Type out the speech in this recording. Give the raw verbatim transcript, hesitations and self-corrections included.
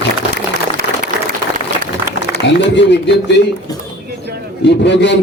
అందరికీ విజ్ఞప్తి, ఈ ప్రోగ్రాం.